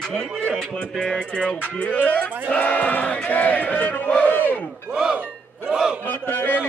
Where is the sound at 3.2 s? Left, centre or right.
Left.